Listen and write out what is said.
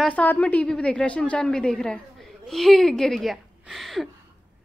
साथ में टीवी भी देख रहा है, शिनचैन भी देख रहा है। ये गिर गया।